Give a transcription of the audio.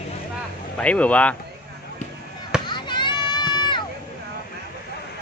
7-13.